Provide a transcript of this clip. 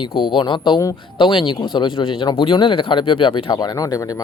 ကိုပေါ့နော်3 3ရဲ့ညီကိုဆိုလို့ရှိလို့ရှိရင်ကျွန်တော်ဗီဒီယိုနဲ့လည်းတခါတည်းပြောပြပေးထားပါတယ်နော်ဒီမှာဒီမှာ။